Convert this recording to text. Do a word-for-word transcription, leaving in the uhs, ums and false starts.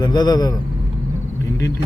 അതാ അതാ അതാ. Tin tin tin.